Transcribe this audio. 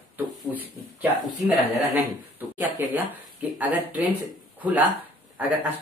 तो क्या उसी में रह जाएगा? नहीं। तो क्या किया गया कि अगर ट्रेन से खुला, अगर।